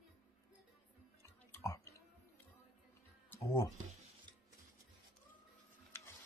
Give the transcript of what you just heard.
โอ้